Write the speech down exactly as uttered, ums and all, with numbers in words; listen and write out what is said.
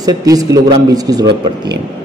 से तीस किलोग्राम बीज की ज़रूरत पड़ती है।